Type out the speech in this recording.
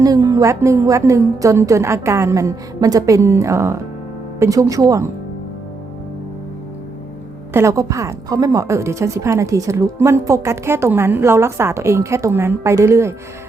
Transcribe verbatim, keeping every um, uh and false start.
หนึ่งแวบหนึ่งแวบหนึ่งจนจนอาการมันมันจะเป็นเอ่อเป็นช่วงๆ แต่เราก็ผ่านเพราะแม่หมอเออเดี๋ยวฉัน สิบห้า นาทีฉันลุกมันโฟกัสแค่ตรงนั้น เรารักษาตัวเองแค่ตรงนั้นไปเรื่อยๆ